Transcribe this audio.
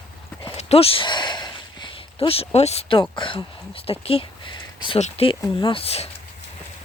Тож ось так. Ось такі сорти у нас.